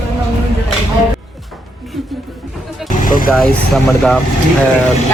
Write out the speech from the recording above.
അപ്പോൾ ഗായ്സ്, നമ്മളിതാ.